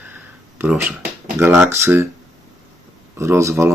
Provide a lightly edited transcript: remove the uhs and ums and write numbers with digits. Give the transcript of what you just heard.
Proszę, Galaxy rozwalone.